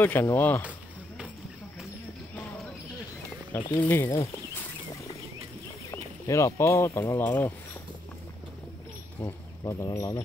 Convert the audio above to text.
Chẳng nó là cái gì nữa thế là bao tao nó lo luôn, ừ, lo tao nó lo nữa.